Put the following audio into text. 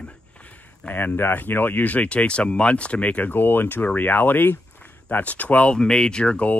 And, you know, it usually takes a month to make a goal into a reality. That's 12 major goals.